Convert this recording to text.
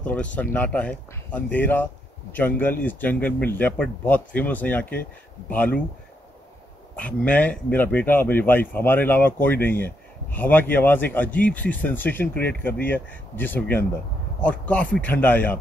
और सन्नाटा है, अंधेरा जंगल। इस जंगल में लेपर्ड बहुत फेमस है यहाँ के, भालू। मैं, मेरा बेटा और मेरी वाइफ, हमारे अलावा कोई नहीं है। हवा की आवाज़ एक अजीब सी सेंसेशन क्रिएट कर रही है जिस्म के अंदर और काफ़ी ठंडा है यहाँ।